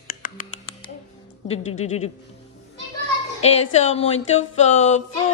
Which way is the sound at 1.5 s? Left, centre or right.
Centre.